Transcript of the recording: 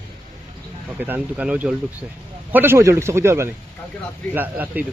ওকে, তার দোকানেও জল ঢুকছে। কটার সময় জল ঢুকছে কইতে পারবা নি? রাত্রেই।